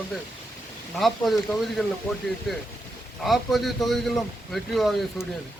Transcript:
வந்து 40 தொகுதிகளில் போட்டியிட்டு 40 தொகுதிகளும் வெற்றி வாகை சூடியது.